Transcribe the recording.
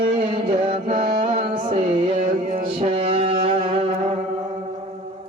जहां से अच्छा।